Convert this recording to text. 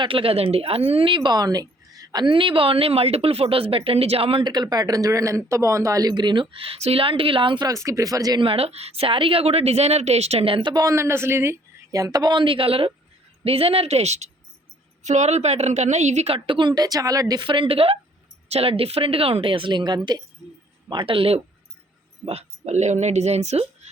అట్లా కదండి, అన్నీ బాగున్నాయి, అన్నీ బాగున్నాయి. మల్టిపుల్ ఫొటోస్ పెట్టండి. జామెట్రికల్ ప్యాటర్న్ చూడండి ఎంత బాగుందో, olive green. So ఇలాంటివి లాంగ్ ఫ్రాక్స్కి ప్రిఫర్ చేయండి మేడం. శారీగా కూడా డిజైనర్ టేస్ట్ అండి. ఎంత బాగుందండి అసలు ఇది, ఎంత బాగుంది ఈ colour, designer taste. Floral pattern కన్నా ఇవి కట్టుకుంటే చాలా డిఫరెంట్గా, చాలా డిఫరెంట్గా ఉంటాయి అసలు. ఇంకంతే, మాటలు లేవు. బా భలే ఉన్నాయి డిజైన్స్.